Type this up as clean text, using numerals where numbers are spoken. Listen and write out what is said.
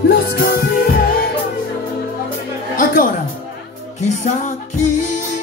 Lo scopriremo. Ancora. Chissà chi.